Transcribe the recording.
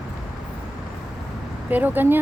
Pero ganyan.